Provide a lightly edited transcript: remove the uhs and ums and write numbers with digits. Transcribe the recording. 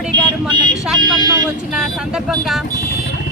గారు మొన్న విశాఖపట్నం వచ్చిన సందర్భంగా.